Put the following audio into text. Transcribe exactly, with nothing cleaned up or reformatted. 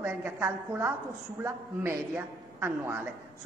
venga calcolato sulla media annuale.